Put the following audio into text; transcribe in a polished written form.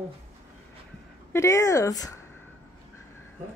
It is.